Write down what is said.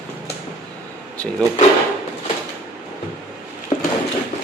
ചെയ്തു.